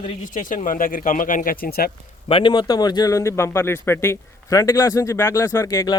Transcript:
Registration మన దగ్గరికి అమ్మకానికి వచ్చింది సార్. బండి మొత్తం ఒరిజినల్ ఉంది. బంపర్ లిడ్స్ పెట్టి ఫ్రంట్ గ్లాస్ నుంచి బ్యాక్ గ్లాస్ వరకు ఏ గ్లాస్.